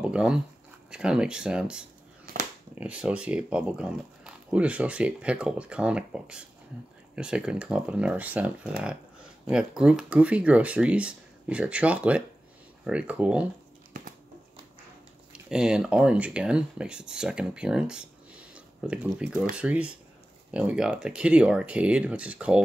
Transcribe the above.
Bubblegum, which kind of makes sense. You associate bubblegum. Who would associate pickle with comic books? I guess I couldn't come up with another scent for that. We got Goofy Groceries. These are chocolate. Very cool. And orange again makes its second appearance for the Goofy Groceries. Then we got the Kitty Arcade, which is cold.